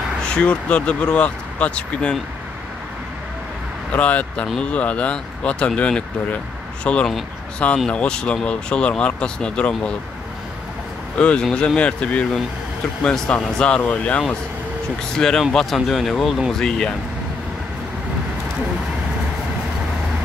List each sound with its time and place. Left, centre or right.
0.2 s speech: centre
3.9 s speech: left
11.1 s speech: centre
15.1 s speech: centre